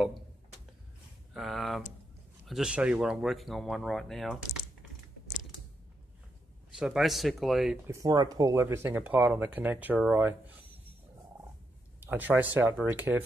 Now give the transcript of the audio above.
I'll just show you what I'm working on one right now. So basically, before I pull everything apart on the connector, I trace out very carefully.